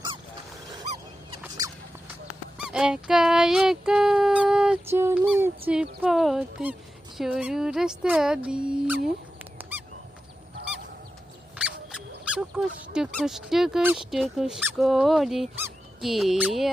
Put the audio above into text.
একা একা চলেছে পথে সরু রাস্তা দিয়ে, টুকুস টুকুস টুকুস টুকুস করে কে।